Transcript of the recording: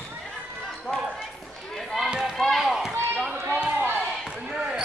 Go. Get on that ball. Get on the ball. In there.